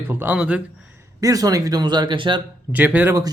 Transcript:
Yapıldı, anladık. Bir sonraki videomuzda arkadaşlar cephelere bakacağız.